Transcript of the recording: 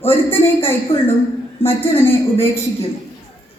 ഒരുത്തനെ കൈക്കൊള്ളും, മറ്റവനെ ഉപേക്ഷിക്കും.